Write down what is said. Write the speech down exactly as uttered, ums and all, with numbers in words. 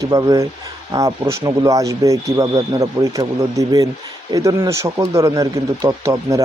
কীভাবে প্রশ্নগুলো আসবে, কিভাবে আপনারা পরীক্ষাগুলো দিবেন, এই ধরনের সকল ধরনের কিন্তু তথ্য আপনারা।